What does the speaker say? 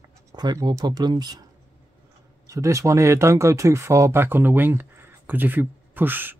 Create more problems. So this one here, don't go too far back on the wing, because if you push